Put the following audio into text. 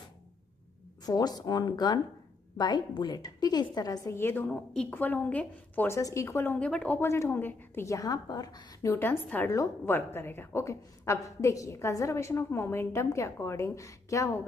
Force on gun by bullet, ठीक है। इस तरह से ये दोनों इक्वल होंगे, फोर्सेस इक्वल होंगे बट ऑपोजिट होंगे, तो यहाँ पर Newton's third law work करेगा। ओके, अब देखिए conservation of momentum के अकॉर्डिंग क्या होगा।